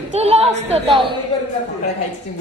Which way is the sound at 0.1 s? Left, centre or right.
Right.